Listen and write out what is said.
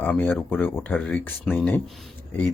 আমি আর উপরে ওঠার রিস্ক নেই নাই। এই।